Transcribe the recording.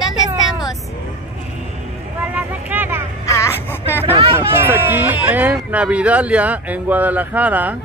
¿Dónde estamos? Guadalajara. Estamos aquí en Navidalia, en Guadalajara.